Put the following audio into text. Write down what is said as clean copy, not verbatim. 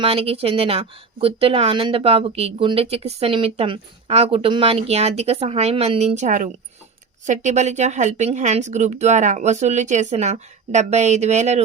కుటుంబానికి చెందిన గుత్తుల ఆనందబాబుకి గుండె చికిత్స నిమిత్తం ఆ కుటుంబానికి ఆర్థిక సహాయం అందించారు. శెట్టిబలిజ helping hands group ద్వారా వసూలు చేసిన 75,000.